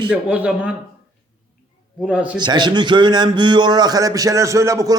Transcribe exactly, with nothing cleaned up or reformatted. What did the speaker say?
Şimdi o zaman burası... Sen şimdi köyün en büyüğü olarak hele bir şeyler söyle bu konuda.